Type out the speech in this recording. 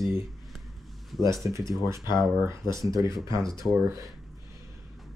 Less than 50 horsepower, less than 30 foot-pounds of torque.